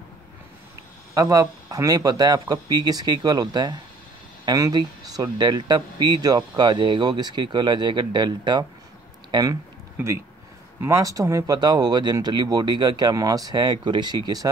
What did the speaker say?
अब आप हमें पता है आपका P किसके इक्वल होता है, MV। So delta P जो आपका आ जाएगा वो किसके इक्वल आ जाएगा, delta MV। मास तो हमें पता होगा जनरली बॉडी का क्या मास है एक्यूरेसी के साथ।